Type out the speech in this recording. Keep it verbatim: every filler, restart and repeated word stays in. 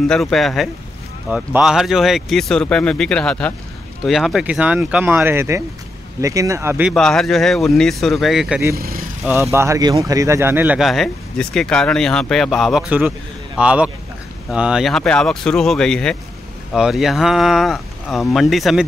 पंद्रह रुपया है और बाहर जो है इक्कीस सौ रुपये में बिक रहा था। तो यहाँ पे किसान कम आ रहे थे, लेकिन अभी बाहर जो है उन्नीस सौ रुपये के करीब बाहर गेहूं खरीदा जाने लगा है, जिसके कारण यहाँ पे अब आवक शुरू आवक यहाँ पे आवक शुरू हो गई है। और यहाँ मंडी समिति।